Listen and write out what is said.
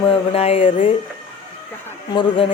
Vinayagar, Murugan.